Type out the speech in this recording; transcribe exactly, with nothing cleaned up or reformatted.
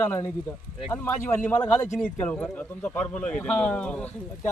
राहणार नाही तिथं आणि माझी बांधणी मला घालायची नाही इतक्या लवकर. तुमचा फॉर्म्युला घेते. हा. त्या.